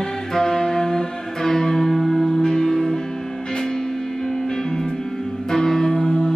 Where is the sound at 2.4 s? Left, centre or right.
Left.